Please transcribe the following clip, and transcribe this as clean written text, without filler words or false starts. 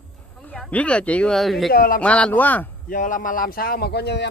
Biết là chị thiệt ma lanh quá. Giờ là mà làm sao mà coi như em.